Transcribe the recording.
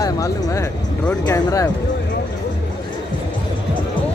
मालूम है, drone camera है वो।